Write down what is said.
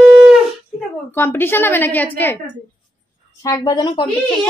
Competition হবে নাকি আজকে? শাক বাজানো কম্পিটিশন।